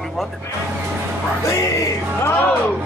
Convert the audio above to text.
New London. Leave! No!